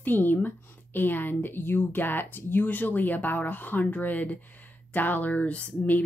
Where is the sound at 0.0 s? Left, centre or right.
Left.